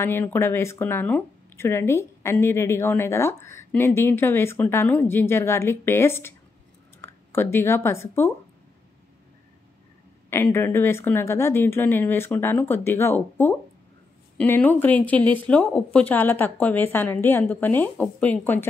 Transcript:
Onion కూడా వేసుకున్నాను. చూడండి, అన్నీ రెడీగా ఉన్నాయి కదా. నేను దీంట్లో వేసుకుంటాను ginger garlic paste, కొద్దిగా పసుపు అండ్ రెండు వేసుకున్నాను కదా. దీంట్లో నేను వేసుకుంటాను కొద్దిగా ఉప్పు. నేను గ్రీన్ చిల్లీస్లో ఉప్పు చాలా తక్కువ వేసానండి, అందుకనే ఉప్పు ఇంకొంచెం.